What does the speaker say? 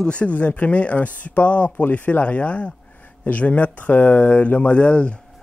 Aussi de vous imprimer un support pour les fils arrière. Et je vais mettre le modèle.